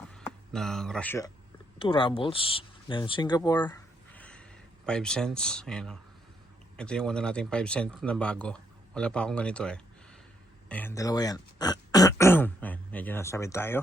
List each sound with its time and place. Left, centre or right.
0.1 s speech: centre
10.7 s throat clearing: centre